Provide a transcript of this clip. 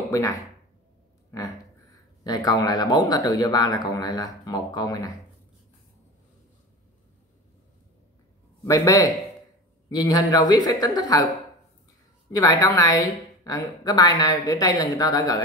Bên này. Đây còn lại là 4 ta trừ cho 3 là còn lại là 1 con bên này. Bài B, nhìn hình rồi viết phép tính thích hợp. Như vậy trong này cái bài này để đây là người ta đã gợi.